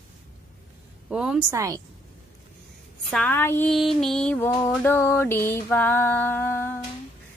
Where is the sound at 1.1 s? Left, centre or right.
Centre.